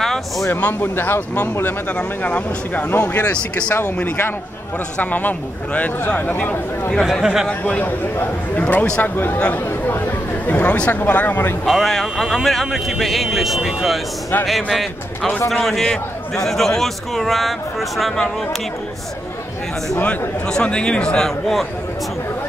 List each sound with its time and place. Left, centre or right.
0.0 s a sound: centre
0.5 s a man's voice: left
2.9 s speech: left
3.2 s a man's voice: centre
3.8 s speech: left
4.9 s a man's voice: left
7.1 s speech: centre
7.6 s a man's voice: left
9.7 s chatter: left
10.5 s speech: left
11.6 s speech: centre
20.0 s speech: left
20.4 s speech: centre